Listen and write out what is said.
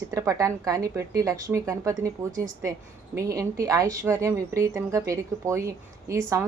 చిత్రపటాన్ని కానీ పెట్టి లక్ష్మీ గణపతిని పూజిస్తే మీ ఇంటి ఐశ్వర్యం విపరీతంగా పెరిగిపోయి ఈ.